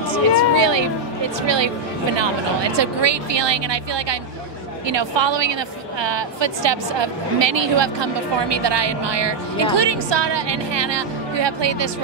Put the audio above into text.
It's really phenomenal. It's a great feeling, and I feel like I'm following in the footsteps of many who have come before me that I admire, including Sada and Hannah, who have played this role.